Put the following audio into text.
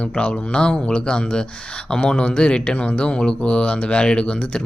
ப்ராப்ளம்னா உங்களுக்கு அந்த அமௌண்ட் வந்து ரிட்டன் வந்து உங்களுக்கு அந்த வேலெட்டுக்கு வந்து திரும்ப.